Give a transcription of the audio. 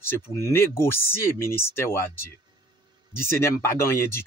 Se pou negosye ministè w a Dye. Di Senyè m pa gen anyen ditou.